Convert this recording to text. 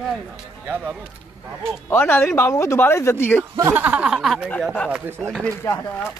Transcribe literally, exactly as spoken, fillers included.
और नाज़रीन बाबू को दोबारा इज्जत दी गई। गया था वापस। फिर क्या।